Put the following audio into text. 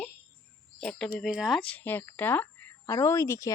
একটা পেঁপে গাছ একটা, আর ওই দিকে।